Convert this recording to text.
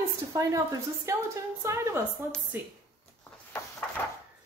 To find out there's a skeleton inside of us. Let's see.